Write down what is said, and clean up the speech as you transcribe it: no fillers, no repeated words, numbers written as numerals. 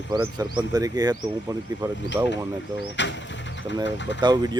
ફરજ સરપંચ તરીકે છે તો હું પણ એટલી ફરજ નિભાવું અને તો તમને બતાવું વિડીયો.